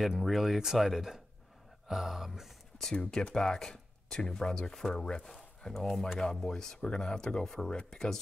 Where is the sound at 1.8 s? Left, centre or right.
Centre.